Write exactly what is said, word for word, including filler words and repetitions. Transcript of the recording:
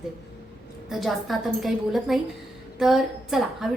तर जास्त आता मी काही बोलत नाही, तर चला हा.